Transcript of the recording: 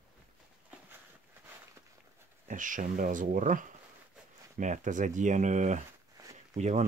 Essen be az orra, mert ez egy ilyen, ugye van.